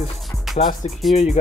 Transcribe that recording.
This plastic here, you